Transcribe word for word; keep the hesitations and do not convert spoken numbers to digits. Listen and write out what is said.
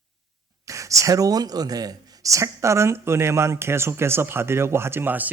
새로운 은혜, 색다른 은혜만 계속해서 받으려고 하지 마시고.